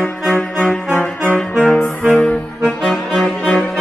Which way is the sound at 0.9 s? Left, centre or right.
Centre.